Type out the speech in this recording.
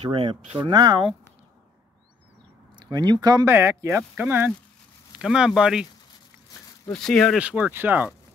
Ramp. So now, when you come back, yep, come on. Come on, buddy. Let's see how this works out.